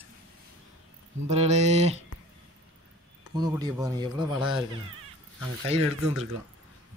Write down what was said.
நண்பர்களே, பூனைக்குட்டியை பாருங்கள் எவ்வளோ அழகாக இருக்குன்னு. நாங்கள் கையில் எடுத்து வந்துருக்கலாம்.